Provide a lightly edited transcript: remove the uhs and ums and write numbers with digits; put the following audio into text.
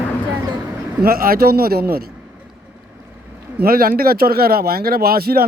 നിങ്ങൾ ആയിട്ട് ഒന്ന് മതി, ഒന്ന് മതി. നിങ്ങൾ രണ്ട് കച്ചവടക്കാരാ, ഭയങ്കര വാശിയിലാണ്.